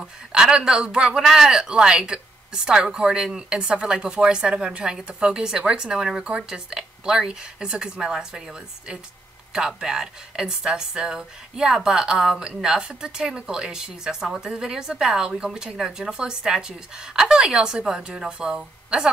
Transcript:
I don't know, but when I like start recording and stuff, or like before I set up, I'm trying to get the focus. It works, and then when I record, just blurry. And so, because my last video was, it got bad and stuff. So yeah, but enough of the technical issues. That's not what this video is about. We're gonna be checking out Junoflo statues. I feel like y'all sleep on Junoflo. That's not